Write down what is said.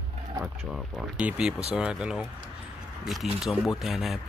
Watch what I want. Hey people, so right now, getting some butter in a